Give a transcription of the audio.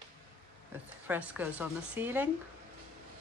With frescoes on the ceiling.